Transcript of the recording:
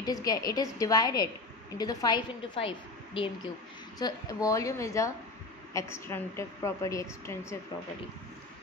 It is divided into the 5 into 5 dm cube. So volume is a extensive property.